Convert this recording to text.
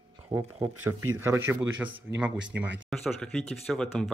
Хоп-хоп, все, короче, я буду сейчас, не могу снимать. Ну что ж, как видите, все в этом.